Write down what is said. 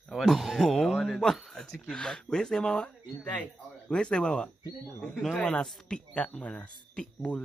What is it? A chicken back. Where say mama? In time. Where say mama? No man a spit that man, a spit bull.